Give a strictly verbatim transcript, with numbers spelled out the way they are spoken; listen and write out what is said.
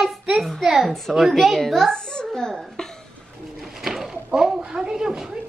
Sister, And so it you gave begins. birth to her. Oh, how did you put